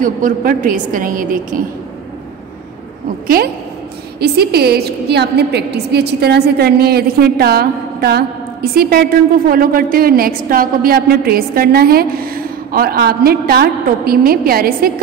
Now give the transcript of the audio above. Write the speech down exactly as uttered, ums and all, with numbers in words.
ऊपर ऊपर ट्रेस करें, ये देखें। ओके, इसी पेज की आपने प्रैक्टिस भी अच्छी तरह से करनी है। ये देखें टा टा, इसी पैटर्न को फॉलो करते हुए नेक्स्ट टा को भी आपने ट्रेस करना है और आपने टा टोपी में प्यारे से।